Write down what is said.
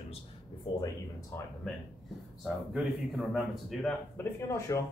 Before they even type them in. So good if you can remember to do that, but if you're not sure,